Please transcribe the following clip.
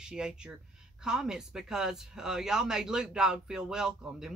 Appreciate your comments because y'all made Loopdog feel welcomed, and